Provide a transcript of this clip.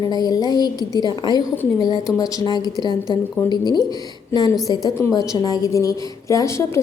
ಎಲ್ಲ ಹೇಗಿದ್ದೀರಾ? I hope ನೀವೆಲ್ಲ ತುಂಬ ಚೆನ್ನಾಗಿದ್ದೀರಾ ಅಂತ ಅಂದ್ಕೊಂಡಿದ್ದೀನಿ. ನಾನು ಸಹಿತ ತುಂಬ ಚೆನ್ನಾಗಿದ್ದೀನಿ. ರಾಷ್ಟ್ರ.